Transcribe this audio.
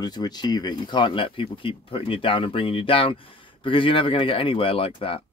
To achieve it. You can't let people keep putting you down and bringing you down, because you're never going to get anywhere like that.